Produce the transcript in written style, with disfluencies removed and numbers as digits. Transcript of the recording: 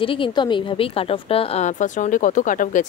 কিন্তু আমি এইভাবেই কাট অফটা ফার্স্ট রাউন্ডে কত কাট অফ গেছে।